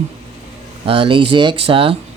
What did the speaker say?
Lazy X ha.